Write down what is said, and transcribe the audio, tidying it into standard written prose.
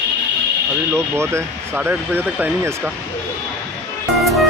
अभी लोग बहुत हैं, 8:30 बजे तक टाइमिंग है इसका।